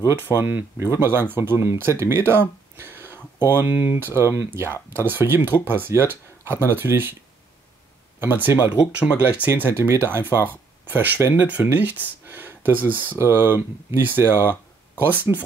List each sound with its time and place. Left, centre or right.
0.0 s speech: right
8.2 s speech: right
9.5 s speech: right